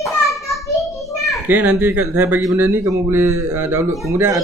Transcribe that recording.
Okey, nanti saya bagi benda ni, kamu boleh download. Kemudian.